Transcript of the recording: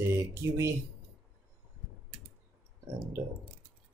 Say kiwi, and.